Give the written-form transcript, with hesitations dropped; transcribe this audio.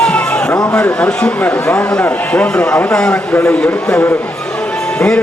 ராமர், நரசிம்மர், வாமனர் போன்ற அவதாரங்களை எடுத்தவரும்.